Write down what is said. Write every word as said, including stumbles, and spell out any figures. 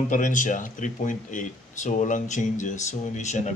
Pa rin siya, three point eight. So, walang changes. So, hindi siya nag